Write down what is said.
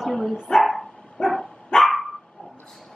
You lose.